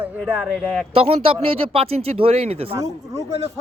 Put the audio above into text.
এটা আর এটা এক। তখন তো আপনি ওই যে 5 ইঞ্চি ধরেই নিতেছেন। রুক হইলো।